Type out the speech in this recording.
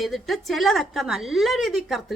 ചെയ്തിട്ട് ചിലതൊക്കെ നല്ല രീതിയിൽ കറുത്ത്.